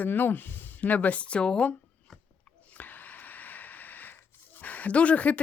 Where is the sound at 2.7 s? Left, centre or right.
Left.